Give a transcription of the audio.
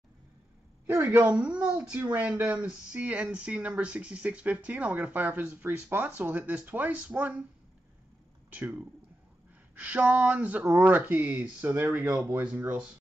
Here we go, multi-random CNC number 6615. All we're going to fire off is the free spot, so we'll hit this twice. 1, 2. Sean's Rookies. So there we go, boys and girls.